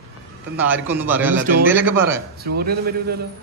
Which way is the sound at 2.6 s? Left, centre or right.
Right.